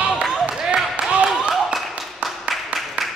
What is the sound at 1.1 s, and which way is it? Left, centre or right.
Clapping, centre.